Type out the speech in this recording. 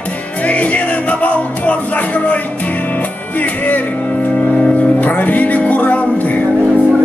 Иди на балкон, закрой дверь. Пробили куранты.